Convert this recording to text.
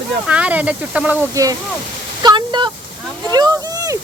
ആരാ എന്റെ ചുട്ടമുളക് നോക്കിയേ? കണ്ടോ? ദ്രോഹി.